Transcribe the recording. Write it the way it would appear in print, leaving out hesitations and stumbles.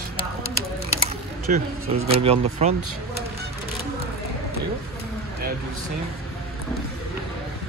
Two. So it's going to be on the front. There you go. Yeah, do the same.